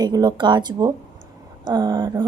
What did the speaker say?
এগুলো কাচবো। আর।